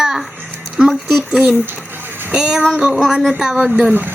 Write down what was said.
Magtitwin. Eh, ewan ko kung ano tawag doon.